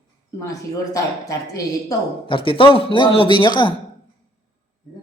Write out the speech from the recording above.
Mga siguro 32. 32, ne, umubing ya ka.